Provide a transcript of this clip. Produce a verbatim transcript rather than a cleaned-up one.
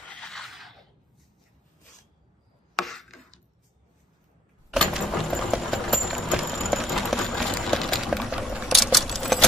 (no speech)